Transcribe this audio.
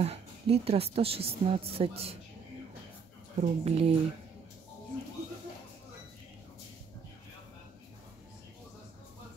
Литра 116 рублей.